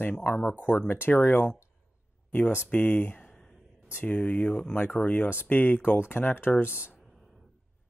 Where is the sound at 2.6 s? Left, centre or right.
Left.